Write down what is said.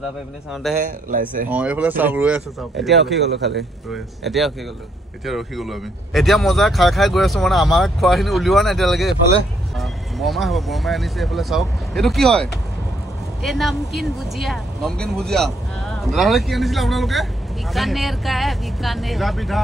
এইপিনে চাওঁতেহে ওলাইছে। অ, এইফালে চাওক, ৰৈ আছে চাওক। এতিয়া ৰখি গ'লো খালি। ৰৈ আছে। এতিয়া ৰখি গ'লো। এতিয়া ৰখি গ'লো আমি। এতিয়া মজা খাই খাই গৈ আছো, মানে আমাৰ খোৱাখিনি উলিওৱা নাই এতিয়ালৈকে। এইফালে বৰমা হ'ব, বৰমাই আনিছে। এইফালে চাওক, এইটো কি হয়? ये नमकीन भुजिया। নমকিন ভুজিয়া। দাদাহলে কি আনিছিলে আপোনালোকে? बीकानेर का है, बीकानेर। পিঠা।